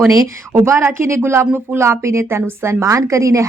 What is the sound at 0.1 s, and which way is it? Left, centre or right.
Speech, right.